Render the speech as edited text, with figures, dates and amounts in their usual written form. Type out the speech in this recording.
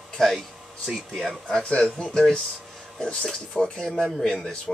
CPM. Like I said, I think there's 64K of memory in this one.